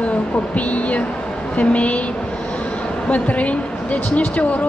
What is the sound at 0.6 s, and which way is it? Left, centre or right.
A woman's voice, left.